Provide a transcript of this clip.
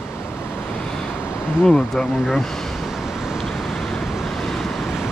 We'll let that one go.